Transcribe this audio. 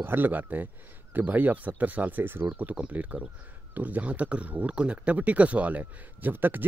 हर लगाते हैं कि भाई आप 70 साल से इस रोड को तो कंप्लीट करो। तो जहाँ तक रोड कनेक्टिविटी का सवाल है, जब तक।